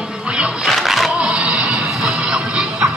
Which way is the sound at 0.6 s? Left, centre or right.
Centre.